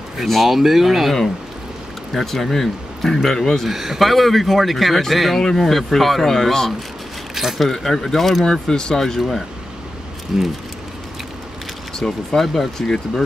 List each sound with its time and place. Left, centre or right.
0.3 s speech: centre
0.6 s speech: centre
2.3 s a man's voice: centre
3.6 s speech: centre
4.1 s a man's voice: centre
7.5 s a man's voice: centre
8.5 s speech: centre
10.3 s speech: centre
12.0 s a man's voice: centre
12.8 s speech: left